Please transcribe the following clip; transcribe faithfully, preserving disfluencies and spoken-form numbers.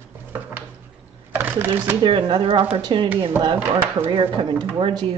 So there's either another opportunity in love or career coming towards you.